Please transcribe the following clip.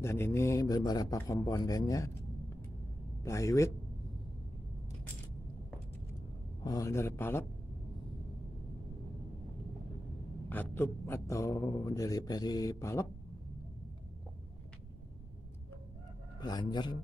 Dan ini beberapa komponennya: plywood, holder valve, katup atau delivery valve, plunger.